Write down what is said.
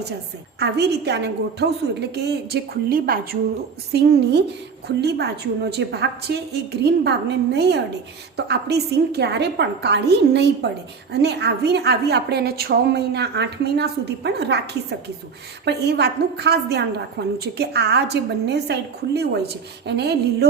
જશે. આવી રીતે આને ગોઠવશું એટલે કે જે ખુલ્લી બાજુ, સિંગની ખુલ્લી બાજુનો જે ભાગ છે એ ગ્રીન ભાગને નહીં અડે, તો આપણી સિંગ ક્યારે પણ કાળી નહીં પડે અને આવી આવી આપણે એને 6 મહિના, 8 મહિના સુધી પણ રાખી શકીશું. પણ એ વાતનું ખાસ ધ્યાન રાખવાનું છે કે આ જે બંને સાઈડ ખુલ્લી હોય છે એને લીલો.